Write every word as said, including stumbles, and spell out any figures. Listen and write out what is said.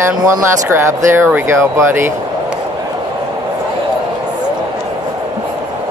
And one last grab. There we go, buddy.